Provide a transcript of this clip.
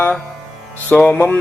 सोमं।